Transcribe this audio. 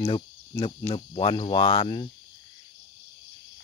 หนึบหนึบหนึบหวานหวาน